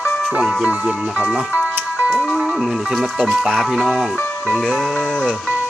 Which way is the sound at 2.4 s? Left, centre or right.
Centre.